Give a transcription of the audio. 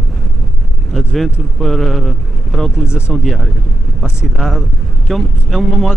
Adventure para a utilização diária, para a cidade, que é uma moto.